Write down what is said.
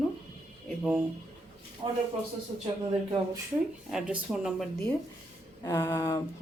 এবং order process হচ্ছে আপনাদেরকে অবশ্যই address, phone number দিয়ে।